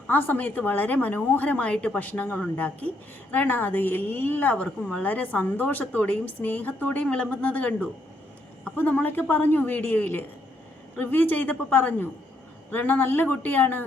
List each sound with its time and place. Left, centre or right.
0.1 s a woman's voice: left